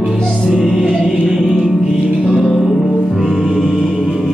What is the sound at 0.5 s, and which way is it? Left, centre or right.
Music, centre.